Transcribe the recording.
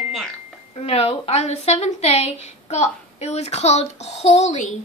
Nap. No, on the seventh day, God, it was called holy.